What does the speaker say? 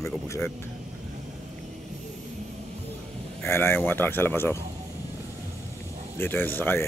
Ko Bugsuet. Ayan na yung mga truck sa labas oh. Dito yan sasakay eh.